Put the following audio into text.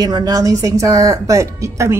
And run down these things are, but I mean,